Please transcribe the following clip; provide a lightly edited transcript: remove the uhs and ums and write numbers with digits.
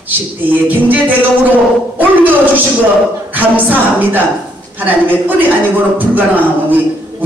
10대의 경제대국으로 올려주시고 감사합니다. 하나님의 은혜 아니고는 불가능하오니.